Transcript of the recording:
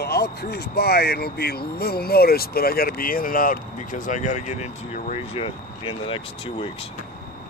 I'll cruise by. It'll be little notice, but I got to be in and out because I got to get into Eurasia in the next 2 weeks.